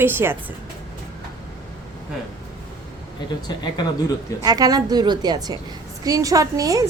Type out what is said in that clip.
বেশি আছে। হ্যাঁ, এটা হচ্ছে 1 আনা 2 রত্তি আছে। 1 আনা 2 রতি আছে। স্ক্রিনশট নিয়ে।